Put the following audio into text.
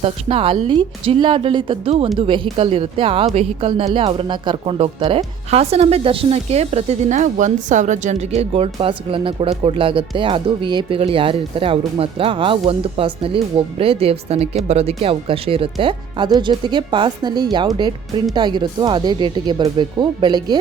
ತಕ್ಷಣ ಅಲ್ಲಿ ಜಿಲ್ಲಾಡಳಿತದ್ದು ಒಂದು ವೆಹಿಕಲ್ ಇರುತ್ತೆ, ಆ ವೆಹಿಕಲ್ನಲ್ಲೇ ಅವರನ್ನ ಕರ್ಕೊಂಡು ಹೋಗ್ತಾರೆ. ಹಾಸನಾಂಬೆ ದರ್ಶನಕ್ಕೆ ಪ್ರತಿದಿನ 1000 ಜನರಿಗೆ ಗೋಲ್ಡ್ ಪಾಸ್ಗಳನ್ನ ಕೂಡ ಕೊಡಲಾಗುತ್ತೆ. ಅದು VIPಗಳು ಯಾರಿರ್ತಾರೆ ಅವ್ರಿಗೆ ಮಾತ್ರ. ಆ ಒಂದು ಪಾಸ್ನಲ್ಲಿ ಒಬ್ಬರೇ ದೇವಸ್ಥಾನಕ್ಕೆ ಬರೋದಕ್ಕೆ ಅವಕಾಶ ಇರುತ್ತೆ. ಅದ್ರ ಜೊತೆಗೆ ಪಾಸ್ನಲ್ಲಿ ಯಾವ ಡೇಟ್ ಪ್ರಿಂಟ್ ಆಗಿರುತ್ತೋ ಅದೇ ಡೇಟಿಗೆ ಬರಬೇಕು. ಬೆಳಗ್ಗೆ.